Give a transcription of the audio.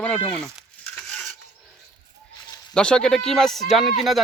উঠাবো না। দর্শক, এটা কি মাছ জানেন কিনা?